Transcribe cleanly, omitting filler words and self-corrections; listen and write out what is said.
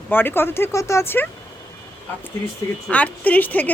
Body কত থেকে কত আছে? 38 থেকে 38 থেকে।